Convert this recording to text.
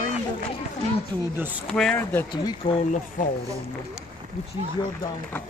Into the square that we call Forum, which is your downtown.